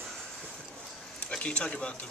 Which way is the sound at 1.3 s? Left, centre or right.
Left.